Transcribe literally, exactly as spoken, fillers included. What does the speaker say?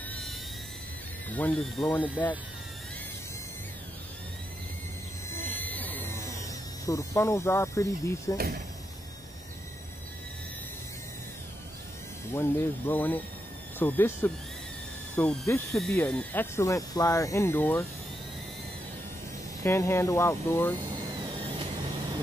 The wind is blowing it back. So the funnels are pretty decent. The wind is blowing it. So this, so this should be an excellent flyer indoors. Can handle outdoors.